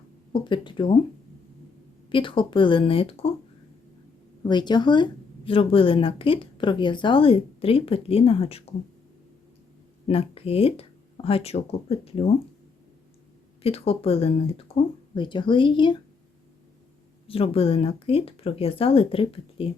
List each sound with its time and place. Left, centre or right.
0.4 s speech: centre
2.0 s speech: centre
4.4 s speech: centre
10.1 s speech: left
13.6 s speech: left
17.2 s speech: left